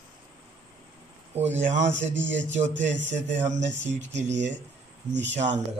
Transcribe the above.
और यहाँ से भी ये चौथे हिस्से पे हमने सीट के लिए निशान लगा।